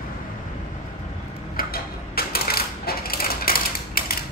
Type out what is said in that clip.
(no speech)